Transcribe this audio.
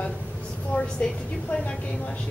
Florida State, did you play in that game last year?